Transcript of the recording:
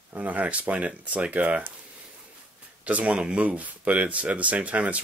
I don't know how to explain it. It's like, it doesn't want to move, but it's at the same time it's